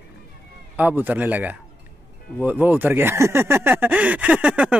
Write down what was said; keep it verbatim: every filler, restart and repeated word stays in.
अब उतरने लगा, वो वो उतर गया।